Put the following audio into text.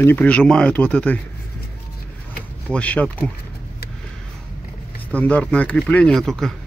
Они прижимают вот этой площадку. Стандартное крепление, только